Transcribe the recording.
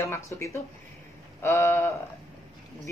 Maksud itu.